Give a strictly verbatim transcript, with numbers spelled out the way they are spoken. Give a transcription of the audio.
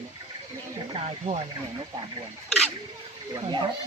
กระจายทั่วเลย เนี่ยนกกาบวนตัวเนี้ย